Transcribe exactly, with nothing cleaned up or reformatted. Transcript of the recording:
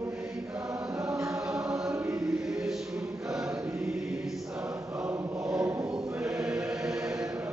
Nei canali e sul carlista fa un po' bufera.